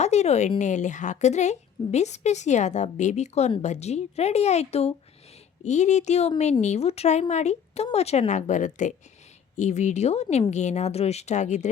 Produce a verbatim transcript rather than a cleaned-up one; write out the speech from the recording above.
ಕಾದಿರೋ ಎಣ್ಣೆಯಲ್ಲಿ ಹಾಕಿದ್ರೆ ಬಿಸಿ ಬಿಸಿಯಾದ baby corn ಬಜ್ಜಿ ರೆಡಿ ಆಯಿತು. ಈ ರೀತಿ ಒಮ್ಮೆ ನೀವು ಟ್ರೈ ಮಾಡಿ, ತುಂಬ ಚೆನ್ನಾಗಿ ಬರುತ್ತೆ. ಈ ವಿಡಿಯೋ ನಿಮಗೇನಾದರೂ ಇಷ್ಟ ಆಗಿದ್ದರೆ.